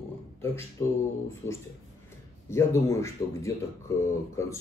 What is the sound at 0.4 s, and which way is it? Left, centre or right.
Speech, centre.